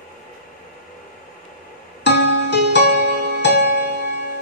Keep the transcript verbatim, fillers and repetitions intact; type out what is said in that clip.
(no speech)